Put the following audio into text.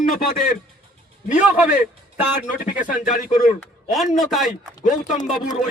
পদের নিয়োগ হবে তার নোটিফিকেশন জারি করুন, অন্যথায় গৌতম বাবুর ওই।